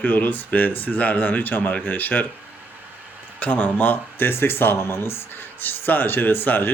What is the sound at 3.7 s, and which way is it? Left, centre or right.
Speech, left.